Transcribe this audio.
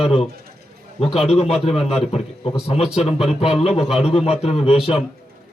గారు ఒక అడుగు మాత్రమే అన్నారు. ఇప్పటికి ఒక సంవత్సరం పరిపాలనలో ఒక అడుగు మాత్రమే వేశాం.